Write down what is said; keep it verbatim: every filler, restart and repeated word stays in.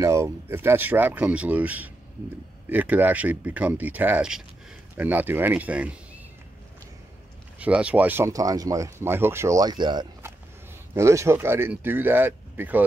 Know, if that strap comes loose, it could actually become detached and not do anything. So that's why sometimes my, my hooks are like that. Now this hook, I didn't do that because